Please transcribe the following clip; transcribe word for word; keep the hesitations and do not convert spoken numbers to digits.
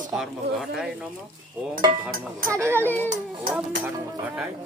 ধর্ম ঘটায় নম, ওম ধর্ম ঘটায় নম, ওম ধর্ম ঘটায়।